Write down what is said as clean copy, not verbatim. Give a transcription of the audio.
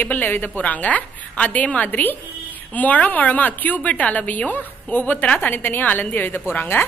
Table எழுத போறாங்க. அதே மாதிரி முழம் முழமா கியூபிட் அளவையும் ஒவ்வொருத்தரா தனித்தனியா அளந்து எழுத போறாங்க.